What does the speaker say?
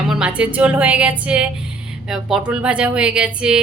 আমার মাছের ঝোল হয়ে গেছে, পটল ভাজা হয়ে গেছে।